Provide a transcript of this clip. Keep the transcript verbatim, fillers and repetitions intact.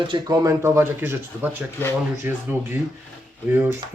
Możecie komentować jakieś rzeczy. Zobaczcie, jaki on już jest długi. Już.